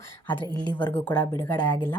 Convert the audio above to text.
ಆದರೆ ಇಲ್ಲಿವರೆಗೂ ಕೂಡ ಬಿಡುಗಡೆ ಆಗಿಲ್ಲ.